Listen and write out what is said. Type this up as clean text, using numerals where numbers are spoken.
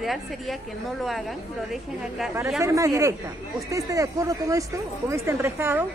Ideal sería que no lo hagan, lo dejen acá. Para ser más directa, ¿usted está de acuerdo con esto, con este enrejado?